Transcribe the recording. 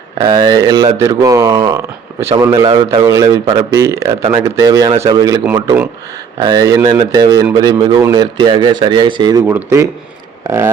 எல்லாத்திற்கும் சம்மந்தம் இல்லாத தகவல்களை பரப்பி தனக்கு தேவையான சபைகளுக்கு மட்டும் என்னென்ன தேவை என்பதை மிகவும் நேர்த்தியாக சரியாக செய்து கொடுத்து.